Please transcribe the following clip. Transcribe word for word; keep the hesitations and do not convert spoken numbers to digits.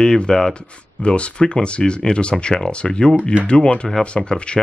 That those frequencies into some channel. So you, you do want to have some kind of channel.